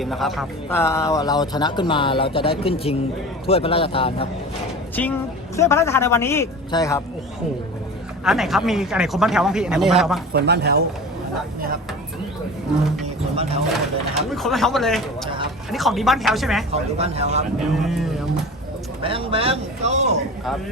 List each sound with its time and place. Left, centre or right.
0.0 s a man's voice: centre
5.5 s a man's voice: centre
8.2 s speech: centre
10.3 s speech: right
14.3 s speech: centre
16.7 s speech: centre
17.6 s speech: centre
19.0 s speech: centre